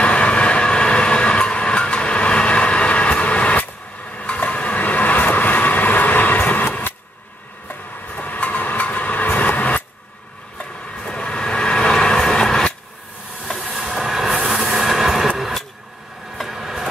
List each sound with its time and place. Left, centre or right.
0.0 s train: left
4.2 s vehicle: left
8.2 s vehicle: left
10.6 s vehicle: left
13.7 s train: centre
15.3 s vehicle: centre